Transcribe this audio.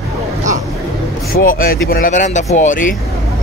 Ah. Tipo nella veranda fuori.